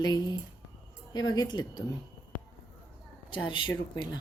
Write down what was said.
हे बघितलेत तुम्ही, 400 रुपयाला.